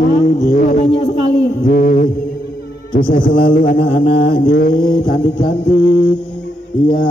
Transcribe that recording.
Banyak sekali. Sukses selalu anak-anak, cantik-cantik. Iya.